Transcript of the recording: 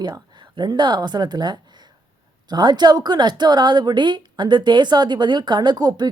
ரெண்டாம் வசனத்தில் ராஜாவுக்கு நஷ்டம் வராதபடி அந்த தேசாதிபதியில் கணக்கு.